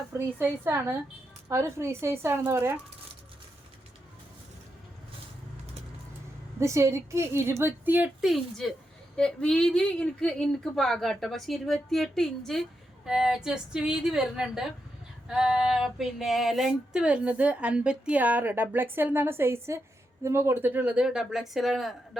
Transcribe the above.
Free സൈസാണ്. ആ ഒരു ഫ്രീ സൈസാണെന്ന് പറയാം. ഇത് ശരിക്ക് 28 ഇഞ്ച് വീതി എനിക്ക് പാകാട്ടോ. പക്ഷെ 28 ഇഞ്ച് ചെസ്റ്റ് വീതി വരുന്നുണ്ട്. പിന്നെ ലെങ്ത്ത് വരുന്നത് 56. XXL എന്നാണ് സൈസ് ഇതുമ്പോൾ കൊടുത്തിട്ടുള്ളത്. XXL ആണ്.